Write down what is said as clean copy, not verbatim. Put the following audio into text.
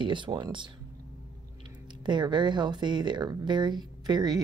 Ones. They are very healthy. They are very, very